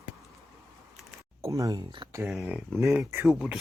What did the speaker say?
꼬맹이 때문에 큐브도.